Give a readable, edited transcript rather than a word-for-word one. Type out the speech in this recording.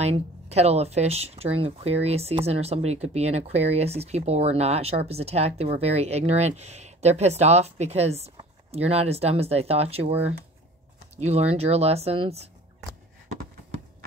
Kettle of fish during Aquarius season, or somebody could be an Aquarius. These people were not sharp as a tack. They were very ignorant. They're pissed off because you're not as dumb as they thought you were. You learned your lessons.